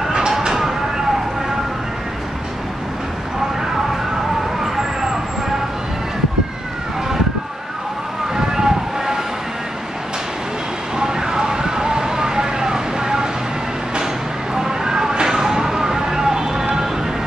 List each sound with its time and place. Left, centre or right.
8.4 s vehicle: centre
11.0 s vehicle: right
14.5 s a sound: right